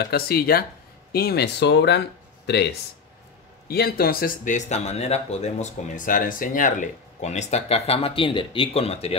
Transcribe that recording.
Casilla y me sobran 3. Y entonces de esta manera podemos comenzar a enseñarle con esta caja Mackinder y con material.